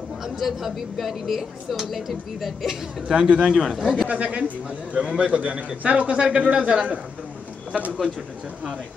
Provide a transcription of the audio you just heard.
Amjad Habib గారి day, so let it be that day. Thank you, thank you madam. Second. Mumbai కొద్దిగా వెనక్కి. Sir, ఒక్కసారి ఇక్కడ చూడాలి సార్ అందరు. సార్, మీరు కొంచెం సార్. రైట్.